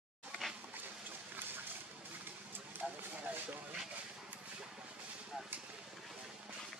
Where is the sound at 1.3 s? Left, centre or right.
Right.